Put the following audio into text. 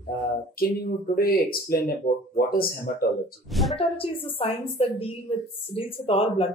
Can you today explain about what is hematology? Hematology is a science that deals with all blood